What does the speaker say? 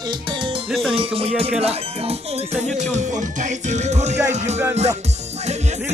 Listening to Muyekera. It's a new tune from Good Guys Uganda.